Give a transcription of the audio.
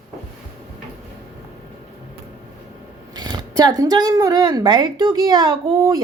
자, 등장인물은 말뚝이하고